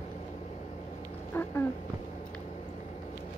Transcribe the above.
Uh-uh.